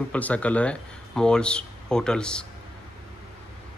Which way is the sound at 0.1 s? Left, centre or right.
Centre.